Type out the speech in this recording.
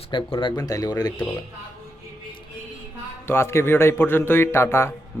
Subscribe করে রাখবেন, তাইলে ওরে দেখতে পাবেন। তো আজকের ভিডিওটা এই পর্যন্তই, টাটা।